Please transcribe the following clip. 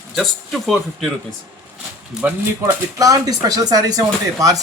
Just 450 rupees. ఇవన్నీ కూడా ఇట్లాంటి స్పెషల్ శారీసే ఉంటాయి. పార్సీ.